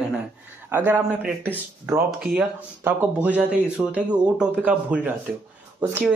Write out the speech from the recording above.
रहना है। अगर आपने प्रैक्टिस ड्रॉप किया तो आपको बहुत ज़्यादा इशू होता है कि वो टॉपिक आप भूल जाते हो, उसकी।